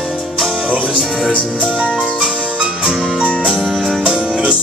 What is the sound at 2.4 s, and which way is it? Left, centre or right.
Music, right.